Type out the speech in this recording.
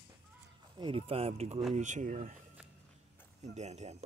85 degrees here in downtown.